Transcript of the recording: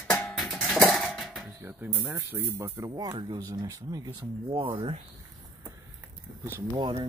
It's got a thing in there, so your bucket of water goes in there. So let me get some water. Put some water in.